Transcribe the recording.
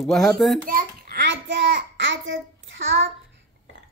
What happened? Stuck at the top.